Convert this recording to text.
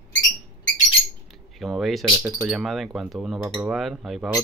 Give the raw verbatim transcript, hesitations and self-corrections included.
Y como veis, el efecto llamada, en cuanto uno va a probar, ahí va otro.